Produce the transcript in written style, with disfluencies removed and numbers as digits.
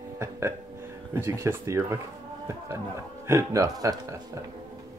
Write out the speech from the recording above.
Would you kiss the yearbook? No. No.